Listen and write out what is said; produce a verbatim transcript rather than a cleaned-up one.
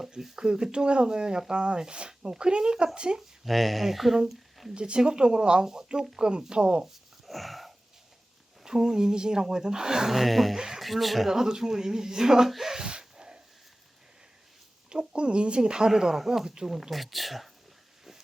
그 그쪽에서는 약간 뭐 클리닉 같이 네, 네. 그런 이제 직업적으로 아- 조금 더 좋은 이미지라고 해야 되나? 네. 그쵸. 물론 우리나라도 좋은 이미지지만 조금 인식이 다르더라고요. 그쪽은 또. 그쵸.